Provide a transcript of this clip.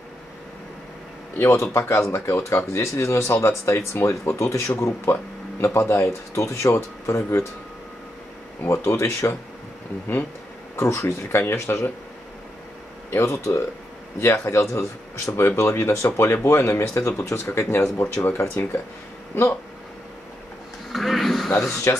И вот тут показано такая вот, как здесь ледяной солдат стоит, смотрит. Вот тут еще группа нападает. Тут еще вот прыгает. Вот тут еще. Угу. Крушитель, конечно же. И вот тут я хотел сделать, чтобы было видно все поле боя, но вместо этого получилась какая-то неразборчивая картинка. Но надо сейчас.